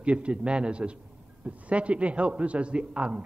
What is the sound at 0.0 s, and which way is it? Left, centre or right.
A man's voice, centre.